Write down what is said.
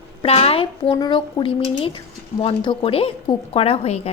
প্রায় 15-20 মিনিট বন্ধ করে কুক করা হয়ে গেছে।